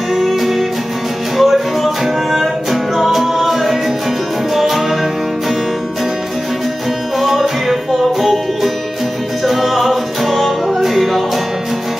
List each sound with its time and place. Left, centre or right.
0.1 s music: centre
7.2 s music: centre
9.4 s music: centre